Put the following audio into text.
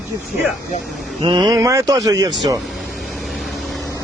Є. У мене теж є все.